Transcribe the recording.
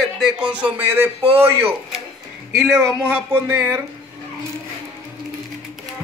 De consomé de pollo. Y le vamos a poner.